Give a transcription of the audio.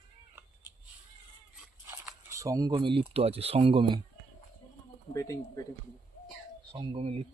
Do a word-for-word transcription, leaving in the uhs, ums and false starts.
সঙ্গমে লিপ্ত আছে, সঙ্গমে। Betting betting. সঙ্গমে লিপ্ত।